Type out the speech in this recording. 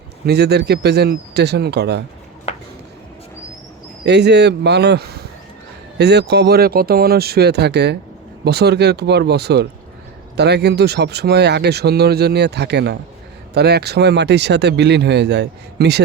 নিজেদেরকে প্রেজেন্টেশন করা। এই যে মানুষ, এই যে কবরে কত মানুষ শুয়ে থাকে বছরকের পর বছর, তারা কিন্তু সবসময় আগে সৌন্দর্য নিয়ে থাকে না, তারা একসময় মাটির সাথে বিলীন হয়ে যায়, মিশে।